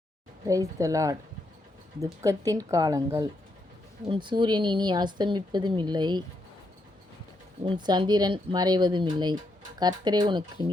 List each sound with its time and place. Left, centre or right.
0.4 s speech: centre
2.2 s a woman's voice: centre
7.6 s speech: centre